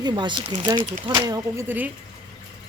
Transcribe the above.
이게 맛이 굉장히 좋다네요, 고기들이.